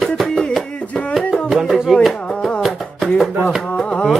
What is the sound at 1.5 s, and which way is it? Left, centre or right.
Music, centre.